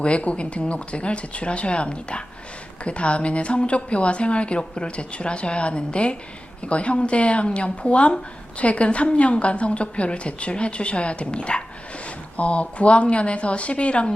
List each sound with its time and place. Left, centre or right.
0.0 s speech: left